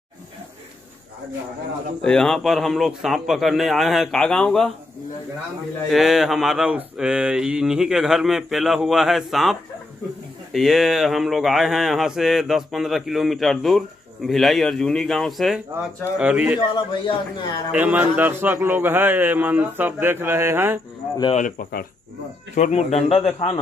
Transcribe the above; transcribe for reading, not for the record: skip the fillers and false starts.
यहाँ पर हम लोग सांप पकड़ने आए हैं। का गांव का? ये हमारा इन्हीं के घर में पेला हुआ है सांप। ये हम लोग आए हैं यहाँ से 10-15 किलोमीटर दूर भिलाई अर्जुनी गांव से। और ये मन दर्शक लोग हैं, ये मन सब देख रहे हैं। ले वाले पकड़, छोट मोट डंडा देखा ना।